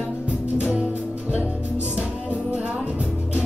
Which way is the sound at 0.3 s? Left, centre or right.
Right.